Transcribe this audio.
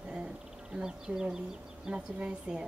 Naturalisera.